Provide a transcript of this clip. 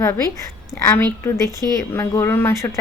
ভাবি। আমি একটু দেখি গরুর মাংসটা।